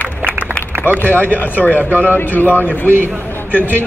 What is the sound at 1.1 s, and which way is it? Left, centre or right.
Speech, left.